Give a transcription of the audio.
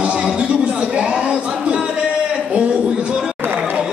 아, 이거 보십시오. 아, 3등. 오, 이거.